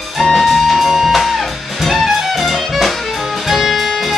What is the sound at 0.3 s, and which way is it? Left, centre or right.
Music, centre.